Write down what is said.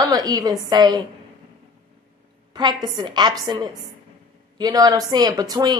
I'ma even say practicing abstinence. You know what I'm saying? Between.